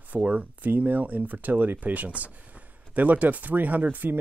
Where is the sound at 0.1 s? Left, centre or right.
Right.